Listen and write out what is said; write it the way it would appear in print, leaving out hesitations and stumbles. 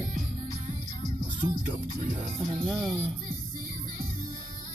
A souped up 300. I know.